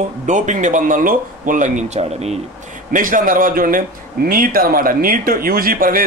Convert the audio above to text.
Doping నిబంధనలు ఉల్లంఘించాడని. Next దాని తర్వాత చూడండి, నీట్ అనమాట. నీట్ యూజీ ప్రవేశ.